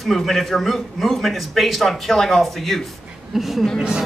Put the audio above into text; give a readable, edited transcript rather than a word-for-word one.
Movement if your movement is based on killing off the youth.